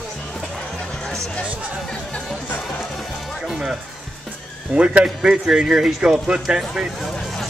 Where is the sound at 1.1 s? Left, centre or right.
Centre.